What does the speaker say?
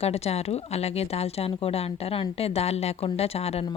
చారు, అలాగే దాల్చా అని కూడా అంటారు. అంటే దాల్ లేకుండా చారు అనమాట.